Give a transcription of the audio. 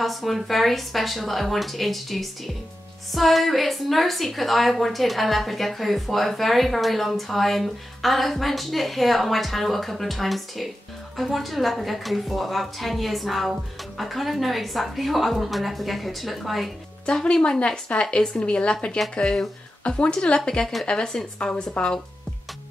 Have someone very special that I want to introduce to you. So it's no secret that I have wanted a leopard gecko for a very, very long time, and I've mentioned it here on my channel a couple of times too. I've wanted a leopard gecko for about 10 years now. I kind of know exactly what I want my leopard gecko to look like. Definitely my next pet is going to be a leopard gecko. I've wanted a leopard gecko ever since I was about